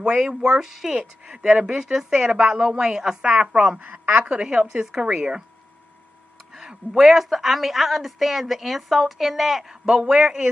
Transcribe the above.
Way worse shit that a bitch just said about Lil Wayne aside from I could have helped his career. Where's the, I mean, I understand the insult in that, but where is